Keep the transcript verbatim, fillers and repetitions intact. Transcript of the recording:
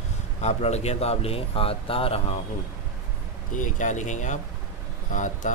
आप लड़के हैं तो आप लिखेंगे आता रहा हूँ, ठीक है। क्या लिखेंगे आप? आता।